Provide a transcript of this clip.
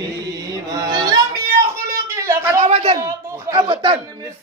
لم يخلق Abadan, abadan.